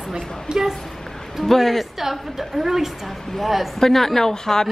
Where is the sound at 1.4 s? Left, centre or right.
Centre.